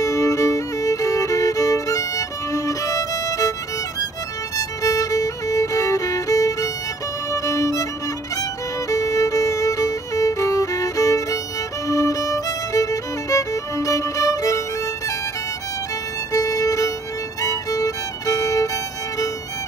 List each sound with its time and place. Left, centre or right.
0.0 s music: left
4.6 s violin: left
11.9 s music: left
16.3 s violin: left
17.4 s music: left